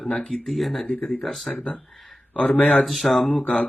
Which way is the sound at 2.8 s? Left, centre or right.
Centre.